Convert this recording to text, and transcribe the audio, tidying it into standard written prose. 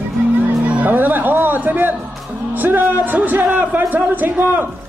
他们哦，这边是的，出现了反超的情况。